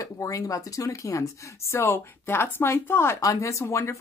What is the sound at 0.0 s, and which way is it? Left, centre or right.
Speech, left.